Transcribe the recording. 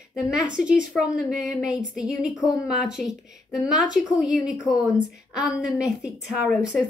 The messages from the mermaids, the unicorn magic, the magical unicorns, and the mythic tarot. So